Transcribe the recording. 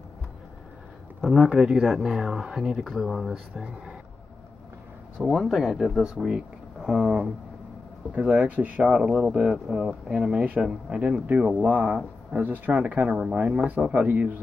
I'm not going to do that now. I need to glue on this thing. So one thing I did this week is I actually shot a little bit of animation. I didn't do a lot. I was just trying to kind of remind myself how to use